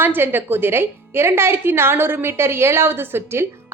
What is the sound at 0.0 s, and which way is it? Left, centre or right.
A woman's voice, right.